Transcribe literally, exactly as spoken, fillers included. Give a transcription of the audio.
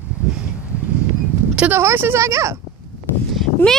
To the horses I go.